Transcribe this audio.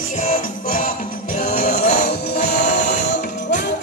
Ya Allah.